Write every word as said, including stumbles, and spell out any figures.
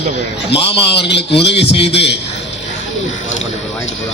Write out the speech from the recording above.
மாமா அவர்களுக்கு உதவி செய்து.